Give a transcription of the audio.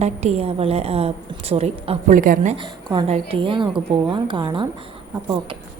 ചെയ്യുക അവളെ, സോറി, പുള്ളിക്കാരനെ കോൺടാക്ട് ചെയ്യുക. നമുക്ക് പോവാം, കാണാം. അപ്പോൾ ഓക്കെ.